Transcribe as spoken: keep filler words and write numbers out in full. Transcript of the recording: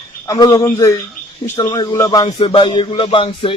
আমরা যখন যে ইনস্টলমেন্ট এগুলো ভাঙছে বা এগুলো ভাঙছে।